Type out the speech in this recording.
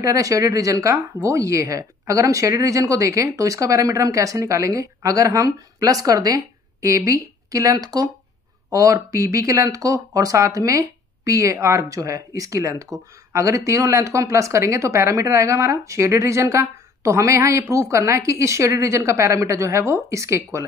है shaded region का वो ये है। अगर हम शेडेड रीजन को देखें तो इसका पैरामीटर हम कैसे निकालेंगे, अगर हम प्लस कर दें AB की लेंथ को और PB की लेंथ को और साथ में PA arc जो है इसकी लेंथ को, अगर ये तीनों लेंथ को हम प्लस करेंगे तो पैरामीटर आएगा हमारा शेडेड रीजन का। तो हमें यहाँ ये प्रूव करना है कि इस शेडेड रीजन का पैरामीटर जो है वो इसके इक्वल है।